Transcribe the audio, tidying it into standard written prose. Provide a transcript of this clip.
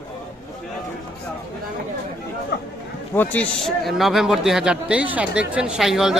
25 November 2023। আর দেখছেন শাহিওয়াল।